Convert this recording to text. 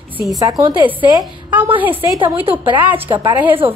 Se isso acontecer, há uma receita muito prática para resolver.